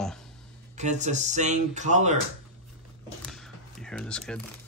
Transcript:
Because it's the same color. You hear this kid?